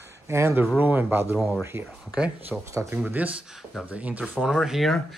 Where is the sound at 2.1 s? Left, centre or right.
Right.